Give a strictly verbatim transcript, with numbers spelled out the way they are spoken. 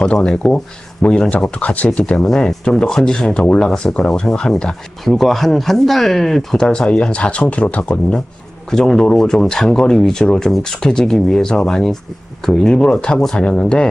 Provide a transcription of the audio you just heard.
걷어내고 뭐 이런 작업도 같이 했기 때문에 좀 더 컨디션이 더 올라갔을 거라고 생각합니다. 불과 한 한 달, 두 달 사이에 한 사천 킬로미터 탔거든요. 그 정도로 좀 장거리 위주로 좀 익숙해지기 위해서 많이 그 일부러 타고 다녔는데.